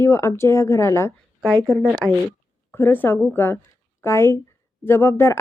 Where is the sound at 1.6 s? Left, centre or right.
Centre.